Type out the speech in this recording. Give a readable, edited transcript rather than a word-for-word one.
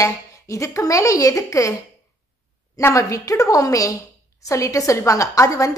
இதுக்கு மேலே எதுக்கு, நம்ம விட்டுடுவோமே சொல்லிட்டு சொல்லுவாங்க. அது வந்து.